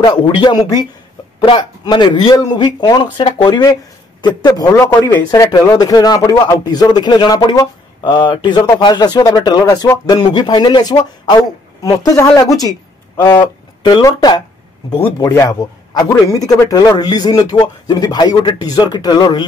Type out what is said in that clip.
ପୁରା ଓଡ଼ିଆ ମୁଭି, ପୁରା ମାନେ ରିଏଲ ମୁଭି। କ'ଣ ସେଟା କରିବେ, କେତେ ଭଲ କରିବେ, ସେଟା ଟ୍ରେଲର ଦେଖିଲେ ଜଣାପଡ଼ିବ ଆଉ ଟିଜର ଦେଖିଲେ ଜଣାପଡ଼ିବ। ଟିଜର ତ ଫାଷ୍ଟ ଆସିବ, ତାପରେ ଟ୍ରେଲର ଆସିବ, ଦେନ୍ ମୁଭି ଫାଇନାଲି ଆସିବ। ଆଉ ମତେ ଯାହା ଲାଗୁଛି, ଟ୍ରେଲରଟା ବହୁତ ବଢ଼ିଆ ହବ। ଆଗରୁ ଏମିତି କେବେ ଟ୍ରେଲର ରିଲିଜ ହେଇନଥିବ, ଯେମିତି ଭାଇ ଗୋଟେ ଟିଜର କି ଟ୍ରେଲର।